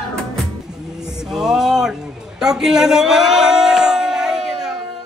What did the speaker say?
टकिला नपर।